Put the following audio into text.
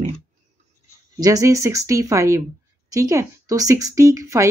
में। जैसे 65, ठीक है, तो 65।